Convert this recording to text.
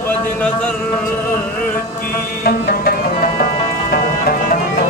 बद नजर की।